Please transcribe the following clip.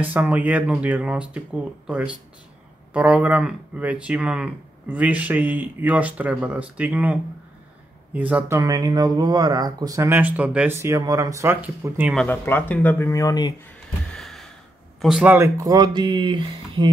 Samo jednu dijagnostiku, to jest program, već imam više i još treba da stignu i zato meni ne odgovara. Ako se nešto desi, ja moram svaki put njima da platim da bi mi oni poslali kod i